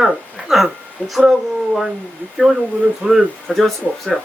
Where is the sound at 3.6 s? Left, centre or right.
Centre.